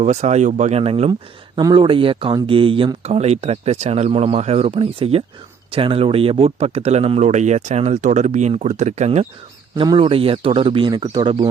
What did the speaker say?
விவசாய உபகரணங்களும் நம்மளுடைய காங்கேயம் காளை டிராக்டர் சேனல் மூலமாக விற்பனை செய்ய சேனலுடைய போர்ட் பக்கத்தில் நம்மளுடைய சேனல் தொடர்பு எண் கொடுத்துருக்காங்க. நம்மளுடைய தொடர்பு எண்ணுக்கு தொடர்பு.